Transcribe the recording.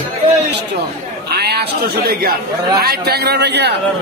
আয় 800 টাকা, আয় ট্যাংরা টাকা।